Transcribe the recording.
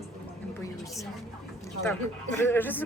Я боюся. Так.